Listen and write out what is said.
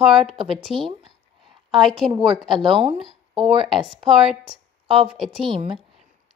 Part of a team. I can work alone or as part of a team.